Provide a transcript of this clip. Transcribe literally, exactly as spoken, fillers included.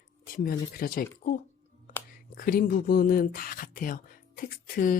뒷면에 그려져 있고 그림 부분은 다 같아요. 텍스트.